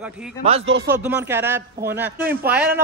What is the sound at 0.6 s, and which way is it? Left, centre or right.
Speech, right.